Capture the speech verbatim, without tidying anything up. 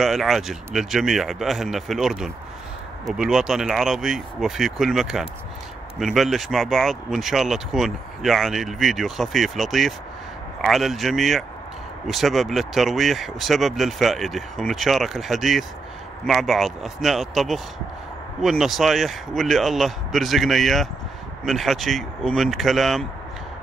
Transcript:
العاجل للجميع بأهلنا في الأردن وبالوطن العربي وفي كل مكان. بنبلش مع بعض، وإن شاء الله تكون يعني الفيديو خفيف لطيف على الجميع، وسبب للترويح وسبب للفائدة، ونتشارك الحديث مع بعض أثناء الطبخ والنصايح واللي الله برزقنا إياه من حكي ومن كلام.